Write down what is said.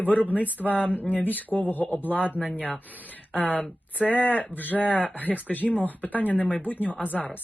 Виробництва військового обладнання. Це вже, як скажімо, питання не майбутнього, а зараз.